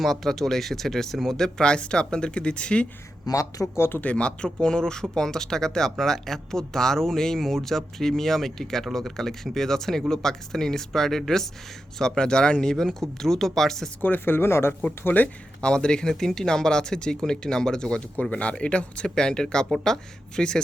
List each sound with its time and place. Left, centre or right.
0.0 s speech: centre
1.6 s speech: left
3.8 s speech: left
4.0 s speech: left
12.7 s speech: centre
14.0 s speech: left
15.0 s speech: left
15.6 s speech: left
18.2 s speech: left
19.0 s speech: centre